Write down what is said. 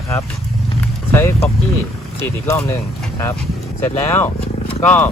ครับ ใช้ฟอกกี้ฉีดอีกรอบหนึ่งครับ เสร็จแล้วก็